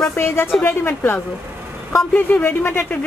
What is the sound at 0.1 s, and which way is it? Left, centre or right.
A woman's voice, left.